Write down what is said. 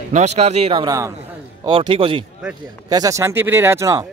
नमस्कार जी, राम राम। और ठीक हो जी? कैसा शांति प्रिय रहा चुनाव?